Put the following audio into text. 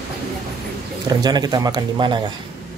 Rencana kita makan di mana kah?